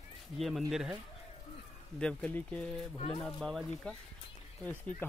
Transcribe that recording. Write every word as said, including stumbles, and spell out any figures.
ये मंदिर है देवकली के भोलेनाथ बाबा जी का। तो इसकी।